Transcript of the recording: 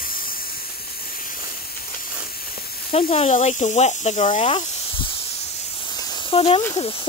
Sometimes I like to wet the grass for them because it's